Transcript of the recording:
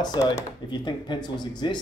So if you think pencils exist,